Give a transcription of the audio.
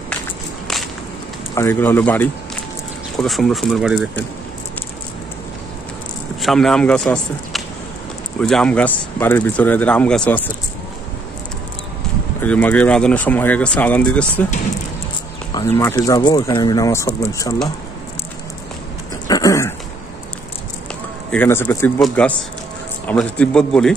আর এগুলো হলো বাড়ি, কত সুন্দর সুন্দর বাড়ি দেখেন। সামনে আম গাছ আছে, ওই যে আম গাছ, বাড়ির ভিতরে এদের আম গাছও আছে। এই যে মাগরিব আজানের সময় হয়ে গেছে, আজান দিতেছে। আমি মাঠে যাব, ওখানে আমি নামাজ পড়বো ইনশাল্লাহ। এখানে আছে একটা তিব্বত গাছ, আমরা তিব্বত বলি।